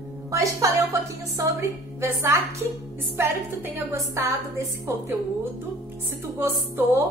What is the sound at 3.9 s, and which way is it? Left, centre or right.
Speech, right.